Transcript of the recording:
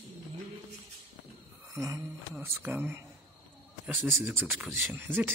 That's coming. Yes, this is exact position. Is it?